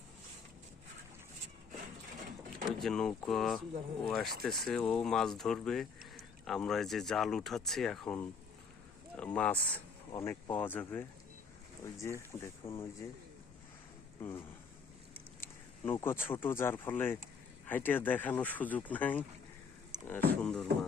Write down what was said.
ওই যে নৌকা, ও আসতেছে, ও মাছ ধরবে। আমরা এই যে জাল উঠাচ্ছি, এখন মাছ অনেক পাওয়া যাবে। ওই যে দেখুন, ওই যে নৌকা ছোট, যার ফলে হাইটে দেখানোর সুযোগ নাই। সুন্দর মাছ।